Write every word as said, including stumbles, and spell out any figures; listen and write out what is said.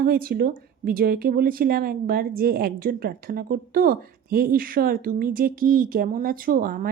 হয়েছিল। বিজয়কে বলেছিলাম একবার যে একজন প্রার্থনা করত, হে ঈশ্বর, তুমি যে কি কেমন আছো, আমায়।